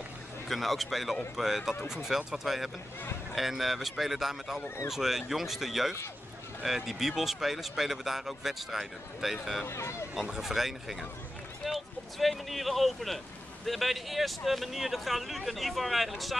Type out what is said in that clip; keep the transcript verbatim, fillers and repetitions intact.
We kunnen ook spelen op uh, dat oefenveld wat wij hebben. En uh, we spelen daar met al onze jongste jeugd, uh, die Biebel spelen, spelen we daar ook wedstrijden tegen andere verenigingen. Het veld op twee manieren openen. De, bij de eerste manier, dat gaan Luc en Ivar eigenlijk samen.